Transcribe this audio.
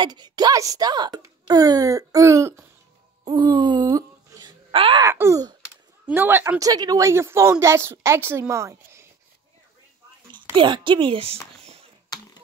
Guys, stop. You know what? I'm taking away your phone. That's actually mine. Yeah, give me this.